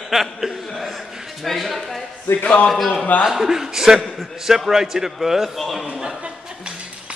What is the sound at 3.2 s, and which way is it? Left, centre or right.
A man's voice, centre.